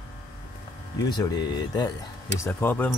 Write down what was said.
Usually that is the problem.